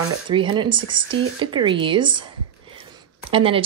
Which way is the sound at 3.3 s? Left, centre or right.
Centre.